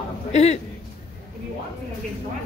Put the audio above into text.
If you want to, you can.